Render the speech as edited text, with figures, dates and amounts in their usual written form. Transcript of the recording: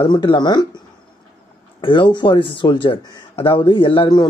அது மட்டும் இல்லாமல் love for his soldier, அதாவது எல்லாருமே.